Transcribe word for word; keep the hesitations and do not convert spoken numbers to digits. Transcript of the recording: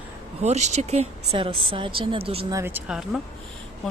Горщики, все розсаджене, дуже навіть гарно.